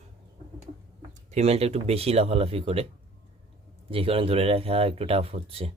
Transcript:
ফিমেলটা একটু বেশি লাফালাফি করে, যে কারণে ধরে রাখা একটু টাফ হচ্ছে।